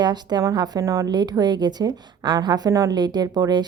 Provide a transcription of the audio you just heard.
আসতে আমার half an hour late হয়ে গেছে। আর half an hour লেটের পরে।